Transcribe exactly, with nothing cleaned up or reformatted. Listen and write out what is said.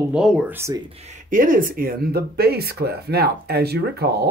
Lower C. It is in the bass clef. Now, as you recall,